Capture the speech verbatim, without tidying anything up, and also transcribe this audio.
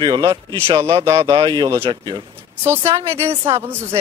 İnşallah daha daha iyi olacak diyorum. Sosyal medya hesabınız üzerinden.